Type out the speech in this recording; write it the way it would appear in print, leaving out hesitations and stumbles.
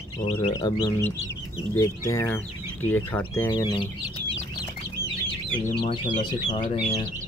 और अब हम देखते हैं कि ये खाते हैं या नहीं। तो ये माशाल्लाह से खा रहे हैं।